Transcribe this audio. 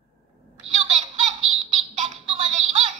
Súper fácil, tic-tac zumo de limón.